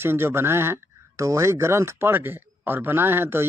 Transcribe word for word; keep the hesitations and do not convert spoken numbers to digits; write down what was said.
जो बनाए हैं तो वही ग्रंथ पढ़ के और बनाए हैं। तो।